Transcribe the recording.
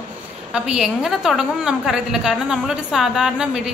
അപ്പോൾ എങ്ങനെ തുടങ്ങും നമുക്കറിയത്തില്ല. കാരണം നമ്മളൊരു സാധാരണ മിഡിൽ